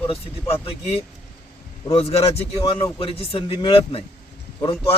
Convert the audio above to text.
परिस्थिती पाहतोय की रोजगाराची किंवा नोकरीची संधी मिळत नाही, परंतु.